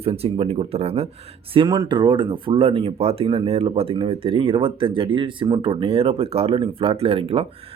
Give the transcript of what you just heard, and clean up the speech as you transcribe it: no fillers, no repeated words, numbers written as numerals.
Fencing பண்ணி கொடுத்துட்றாங்க. Cement ரோடுங்க ஃபுல்லாக. நீங்கள் பார்த்தீங்கன்னா நேரில் பார்த்தீங்கன்னாவே தெரியும். 25 அடி சிமெண்ட் ரோடு. நேராக போய் காரில் நீங்கள் ஃப்ளாட்டில் இறங்கிக்கலாம்.